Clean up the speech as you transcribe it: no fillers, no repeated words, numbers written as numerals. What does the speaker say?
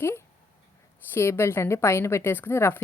Shape belt అండి పైన పెట్టేసుకుని రఫ్.